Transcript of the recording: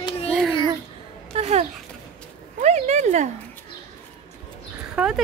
აჰა. უი ნელა. ხო და.